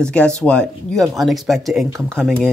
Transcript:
Because guess what? You have unexpected income coming in.